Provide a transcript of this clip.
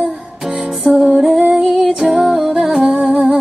それ以上だ。